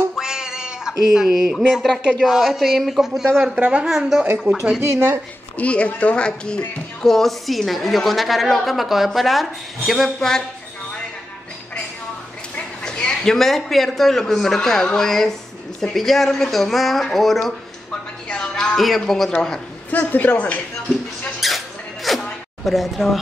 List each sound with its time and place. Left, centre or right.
0.2 s cat: centre
1.1 s a woman's voice: centre
3.9 s a woman's voice: centre
4.5 s speech: right
5.6 s a woman's voice: left; by 10.4 s centre
12.8 s a man's voice: centre
19.9 s speech: left
21.4 s a sound: centre
22.7 s a woman's voice: centre